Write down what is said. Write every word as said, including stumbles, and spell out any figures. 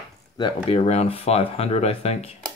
That will be around five hundred, I think.